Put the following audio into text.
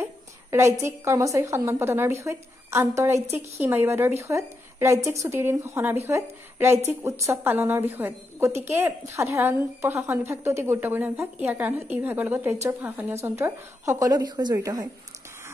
ৰাজ্যিক কৰ্মচাৰী সন্মান প্ৰদানৰ বিষয়ত, আন্তঃৰাজ্যিক সীমা বিবাদৰ বিষয়ত, ৰাজ্যিক ছুটীৰ দিন ঘোষণাৰ বিষয়ত, ৰাজ্যিক উৎসৱ পালনৰ বিষয়ত। গতিকে সাধাৰণ প্ৰশাসন বিভাগটো অতি গুৰুত্বপূৰ্ণ বিভাগ। ইয়াৰ কাৰণ হ'ল এই বিভাগৰ লগত ৰাজ্যৰ প্ৰশাসনীয় যন্ত্ৰৰ সকলো বিষয় জড়িত হয়।